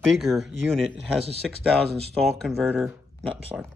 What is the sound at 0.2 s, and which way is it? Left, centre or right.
Speech, centre.